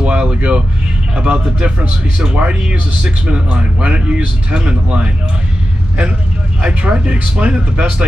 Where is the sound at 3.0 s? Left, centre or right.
Right.